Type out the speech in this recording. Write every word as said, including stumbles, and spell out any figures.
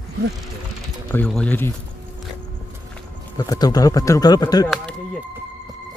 भाई हो जाएगी। पत्थर उठा लो, पत्थर उठा लो, पत्थर।